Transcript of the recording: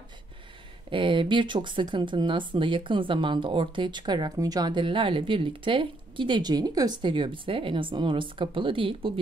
Birçok sıkıntının aslında yakın zamanda ortaya çıkarak mücadelelerle birlikte gideceğini gösteriyor bize. En azından orası kapalı değil. Bu.